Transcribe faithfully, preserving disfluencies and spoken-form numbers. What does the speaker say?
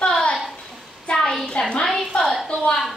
เปิด ใจแต่ไม่เปิดตัว